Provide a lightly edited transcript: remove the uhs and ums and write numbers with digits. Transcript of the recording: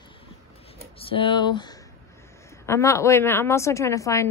So, I'm not, wait a minute, I'm also trying to find